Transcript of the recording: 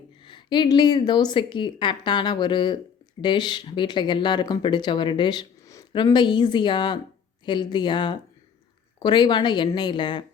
இட்லி தோசைக்கு ஆப்டான ஒரு டிஷ், வீட்டில் எல்லாருக்கும் பிடிச்ச ஒரு டிஷ். ரொம்ப ஈஸியாக, ஹெல்த்தியாக, குறைவான எண்ணெயில்.